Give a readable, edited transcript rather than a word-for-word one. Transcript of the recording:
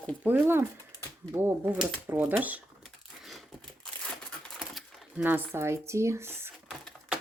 Купила, бо був розпродаж на сайті.